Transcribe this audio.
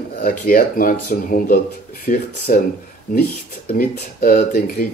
Erklärt 1914 nicht mit den Krieg.